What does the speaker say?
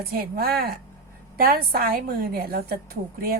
จะเห็นว่า ด้านซ้ายมือเนี่ยเราจะถูกเรียก